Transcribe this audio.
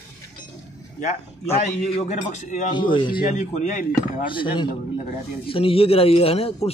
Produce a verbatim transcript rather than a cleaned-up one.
या या ये यो गियर बक्स या या लीक होनी है, लीक है सनी ये गिरा है ना।